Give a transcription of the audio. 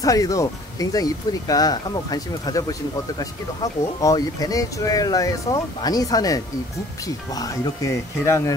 사리도 굉장히 이쁘니까 한번 관심을 가져보시는 거 어떨까 싶기도 하고, 이 베네수엘라에서 많이 사는 이 구피, 와, 이렇게 개량을.